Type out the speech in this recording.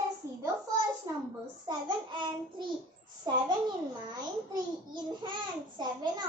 Let's see the first number, 7 and 3. 7 in mind, 3 in hand. 7.